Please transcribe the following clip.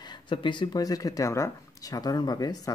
So passive ভয়েসের ক্ষেত্রে আমরা সাধারণভাবে।